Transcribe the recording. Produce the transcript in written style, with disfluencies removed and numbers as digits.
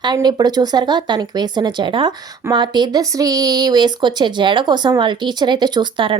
And ఇప్పుడు చూసారుగా తనకి వేసిన జడ, మా తీర్థశ్రీ వేసుకొచ్చే జడ కోసం వాళ్ళ టీచర్ అయితే చూస్తారనమాట.